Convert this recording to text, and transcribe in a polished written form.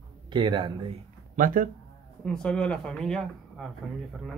Qué grande. ¿Master? Un saludo a la familia Fernández.